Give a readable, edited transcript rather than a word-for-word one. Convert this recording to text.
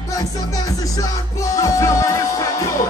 Make some noise for Sean Paul.